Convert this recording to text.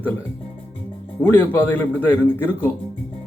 ஊழிய பாதையில் இப்படி தான் இருக்கும்.